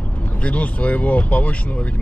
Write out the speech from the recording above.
Ввиду своего повышенного, видимо,